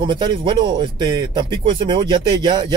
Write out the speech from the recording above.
Comentarios. Bueno, Tampico SMO, ya